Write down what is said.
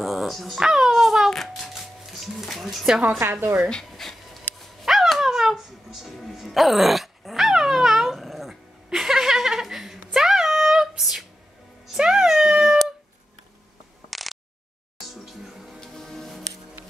Au, au, au, au. Seu roncador. Au, au, au, au. Au, au, au, au. Tchau. Tchau.